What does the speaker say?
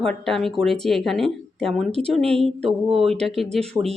ঘরটা আমি করেছি এখানে, তেমন কিছু নেই, তবুও ওইটাকে যে সরিয়ে।